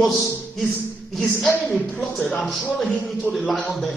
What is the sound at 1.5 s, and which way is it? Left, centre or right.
Speech, left.